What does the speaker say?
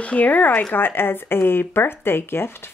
Here I got as a birthday gift.